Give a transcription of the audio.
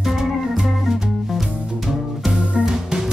(no speech)